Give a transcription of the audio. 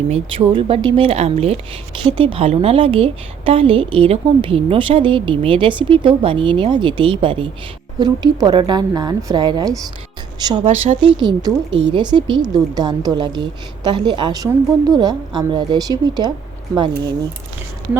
ডিমের ঝোল বা ডিমের আমলেট খেতে ভালো না লাগে, তাহলে এরকম ভিন্ন স্বাদে ডিমের রেসিপি তো বানিয়ে নেওয়া যেতেই পারে। রুটি, পরোটা, নান, ফ্রায়েড রাইস সবার সাথেই কিন্তু এই রেসিপি দুর্দান্ত লাগে। তাহলে আসুন বন্ধুরা, আমরা রেসিপিটা বানিয়ে নিই।